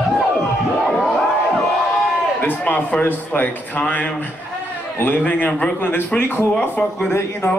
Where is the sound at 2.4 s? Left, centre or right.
Left.